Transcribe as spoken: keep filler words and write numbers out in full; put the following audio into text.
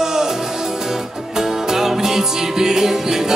Нам ни тебе.